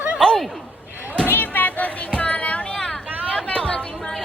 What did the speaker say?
เอ้า นี่แฟนตัวจริงมาแล้วเนี่ยเนี่ยแฟนตัวจริงมา